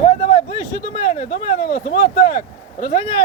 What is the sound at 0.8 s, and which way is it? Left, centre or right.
Speech, left.